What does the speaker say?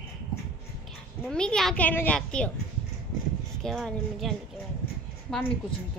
Mummy क्या कहना चाहती हो इसके बारे में, जाली के बारे में? मामी कुछ नहीं।